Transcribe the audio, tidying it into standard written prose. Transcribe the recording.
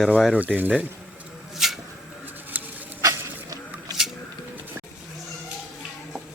ചെറുപയർ റൊട്ടിയുണ്ട്.